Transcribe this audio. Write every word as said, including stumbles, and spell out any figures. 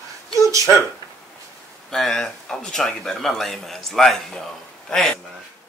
You tripping. Man, I'm just trying to get back to my lame ass life, y'all. Damn, man.